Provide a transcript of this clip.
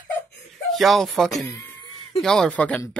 Y'all are fucking.